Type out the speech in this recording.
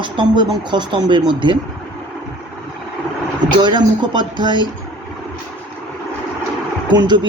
স্তম্ভ এবং খ স্তম্ভের মধ্যে জয়রাম মুখোপাধ্যায় কুঞ্জ।